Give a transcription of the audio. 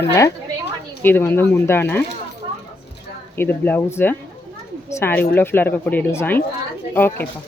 இது வந்து முந்தானை, இது ப்ளவுஸு. சாரீ உள்ள ஃபுல்லாக இருக்கக்கூடிய டிசைன். ஓகேப்பா.